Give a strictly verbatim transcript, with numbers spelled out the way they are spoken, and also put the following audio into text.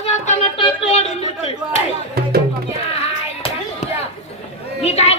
जाताना टाप वाढून येतोय. मी काय?